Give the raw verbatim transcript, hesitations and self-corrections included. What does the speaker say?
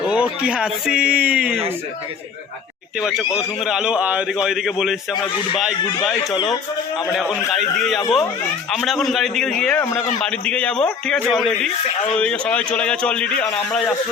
ও কি হাসি! দেখতে পাচ্ছ কত সুন্দর আলো। আর ওইদিকে ওইদিকে বলে এসেছি আমরা good bye, good bye. চলো আমরা এখন গাড়ির দিকে যাবো। আমরা এখন গাড়ির দিকে গিয়ে আমরা এখন বাড়ির দিকে যাবো, ঠিক আছে? অলরেডি আর ওইদিকে সবাই চলে গেছে অলরেডি, আর আমরা।